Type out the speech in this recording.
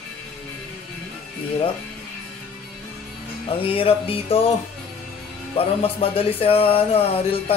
Hirap. Ang hirap dito. Parang mas madali sa ano, real time.